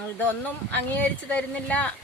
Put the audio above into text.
ഇതൊന്നും അംഗീകരിച്ചു തരുന്നില്ല.